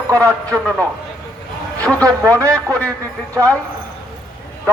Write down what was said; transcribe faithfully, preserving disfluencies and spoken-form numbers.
করার জন্য নয়, শুধু মনে করিয়ে দিতে চাই।